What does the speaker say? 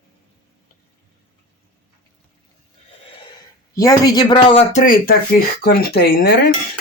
Я відібрала три таких контейнери.